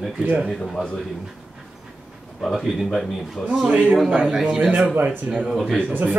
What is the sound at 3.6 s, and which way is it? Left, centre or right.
Speech, right.